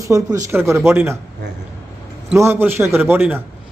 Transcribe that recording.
Floor পরিষ্কার করে, body না। হ্যাঁ। লোহা পরিষ্কার করে, বডি না।